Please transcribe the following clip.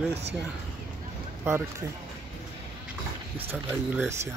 Iglesia, parque. Aquí está la iglesia.